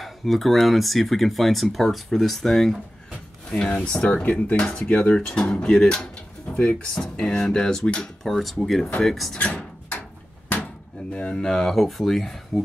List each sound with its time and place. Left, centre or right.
0.0 s speech: centre
3.1 s a sound: centre
4.6 s speech: centre
6.5 s music: left
7.2 s speech: centre
9.4 s speech: left
11.1 s speech: centre